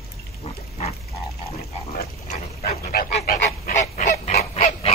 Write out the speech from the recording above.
(no speech)